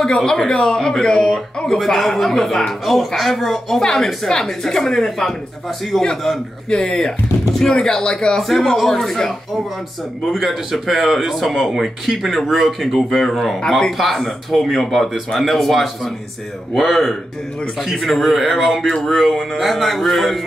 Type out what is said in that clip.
I'm gonna go 5. I'm gonna go 5. Over 5 minutes. 5 minutes. You coming in at 5 minutes. If I see you going with the under. Yeah. You only got like a few more words to go. Over under 7. But we got the Chappelle. It's talking about when keeping it real can go very wrong. My partner told me about this one. I never watched this one. Funny as hell. Word. But keeping it real. Everybody gonna be a real one. Last night was real.